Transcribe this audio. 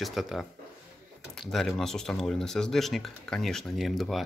Частота. Далее у нас установлен SSD-шник. Конечно, не M2,